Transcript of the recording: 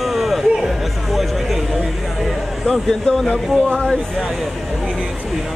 That's the boys right there. You know what I mean? We out here. Dunkin' Donut boys. We out here. We here too, you know.